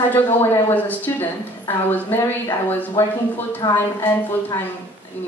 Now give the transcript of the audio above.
Joga when I was a student. I was married, I was working full-time and full-time.